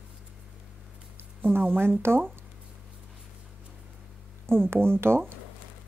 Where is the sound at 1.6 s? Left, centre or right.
Right.